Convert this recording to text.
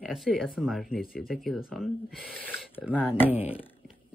安いやつもあるんですよ。だけど、まあね、